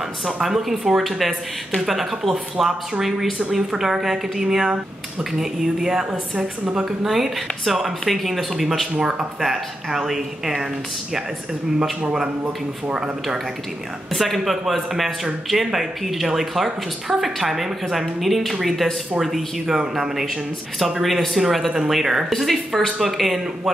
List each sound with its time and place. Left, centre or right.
0.4 s a woman's voice: centre
6.3 s a woman's voice: right
7.0 s a woman's voice: centre
12.9 s a woman's voice: centre
14.1 s a woman's voice: centre
20.8 s a woman's voice: centre